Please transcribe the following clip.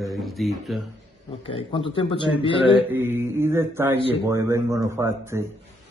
Il dito. Ok, quanto tempo ci impieghi? Mentre i dettagli poi vengono fatti.